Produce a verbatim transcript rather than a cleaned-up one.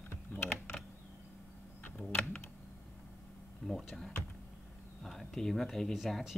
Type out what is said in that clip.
một bốn một chẳng hạn. Đấy, thì chúng ta thấy cái giá trị.